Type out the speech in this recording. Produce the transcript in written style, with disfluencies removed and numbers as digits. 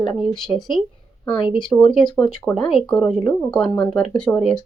Use చేసి ఇవి store చేసుకోవచ్చు కూడా ఎక్కువ రోజులు, ఒక 1 మంత్ వరకు స్టోర్ చేసుకోవచ్చు.